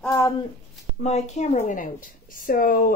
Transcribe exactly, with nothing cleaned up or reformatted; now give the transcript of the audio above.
Um, my camera went out, so.